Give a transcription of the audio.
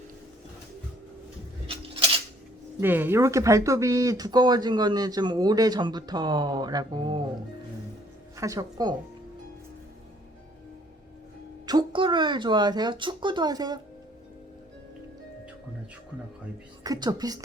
네, 이렇게 발톱이 두꺼워진 거는 좀 오래 전부터라고 하셨고, 족구를 좋아하세요? 축구도 하세요? 족구나 축구나 거의 비슷해. 그쵸, 비슷.